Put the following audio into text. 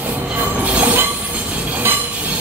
(no speech)